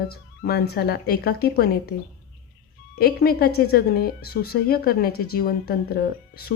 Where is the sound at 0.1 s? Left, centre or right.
Left.